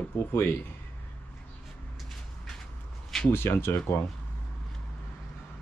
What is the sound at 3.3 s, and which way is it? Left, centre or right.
Speech, left.